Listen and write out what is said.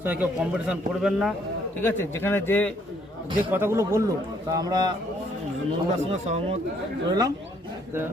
সঙ্গে কেউ কম্পিটিশান করবেন না, ঠিক আছে? যেখানে যে যে কথাগুলো বললো তা আমরা নুরুল্লার সঙ্গে সহমত রইলাম।